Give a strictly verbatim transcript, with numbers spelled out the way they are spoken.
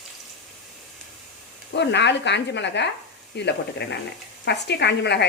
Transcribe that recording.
ஒரு நாலு காஞ்ச மிளகா இதில் போட்டுக்கிறேன் நான். ஃபஸ்ட்டே காஞ்ச மிளகாய்.